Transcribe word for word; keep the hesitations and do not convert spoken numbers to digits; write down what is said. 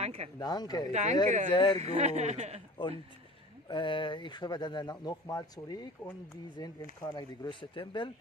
Danke. Danke, Danke. Sehr, sehr gut. Und äh, ich habe dann nochmal zurück und wir sind in Karnak, die größte Tempel.